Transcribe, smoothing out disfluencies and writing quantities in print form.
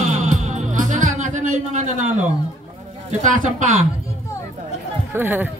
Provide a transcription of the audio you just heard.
Nasaan na yung mga nanalo? Itasan pa.